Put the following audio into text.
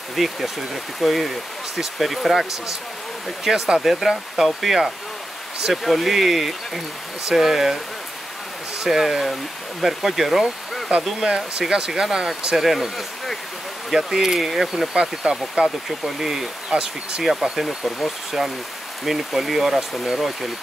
Δίχτυα, στο υδρευτικό είδιο, στις περιφράξεις και στα δέντρα, τα οποία σε μερικό καιρό θα δούμε σιγά σιγά να ξεραίνονται. Γιατί έχουν πάθει τα αβοκάντο πιο πολύ ασφυξία, παθαίνει ο κορμός τους εάν μείνει πολλή ώρα στο νερό κλπ.